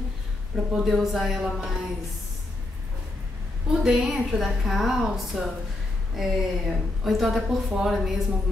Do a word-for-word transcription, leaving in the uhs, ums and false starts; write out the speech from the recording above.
Pra poder usar ela mais por dentro da calça, é, ou então até por fora mesmo.